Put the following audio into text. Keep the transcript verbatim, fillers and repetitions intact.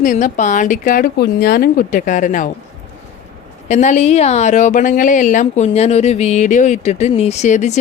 നിന്ന പാണ്ടിക്കാട് കുഞ്ഞാനും കുറ്റക്കാരനാവും. എന്നാൽ ഈ ആരോപണങ്ങളെയെല്ലാം കുഞ്ഞാൻ ഒരു വീഡിയോ ഇട്ടിട്ട് നിഷേധിച്ച്.